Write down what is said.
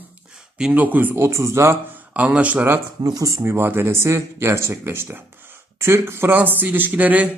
1930'da anlaşılarak nüfus mübadelesi gerçekleşti. Türk-Fransız ilişkileri.